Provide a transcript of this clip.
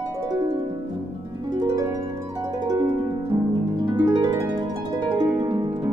(no speech)